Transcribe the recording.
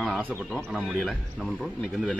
ஆசைப்பட்டோம், ஆனால் முடியலை. என்ன பண்ணுறோம், இன்றைக்கி வந்து.